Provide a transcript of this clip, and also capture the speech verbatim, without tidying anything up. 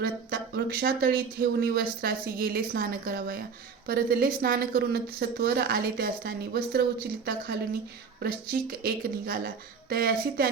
वृक्षातळी ठेऊनी वस्त्रासी गेले स्नान करावया. परतले स्नान करून सत्वर आले त्या स्थानी. वस्त्र उचलिता खालुनी वृश्चिक एक निघाला. तयासी.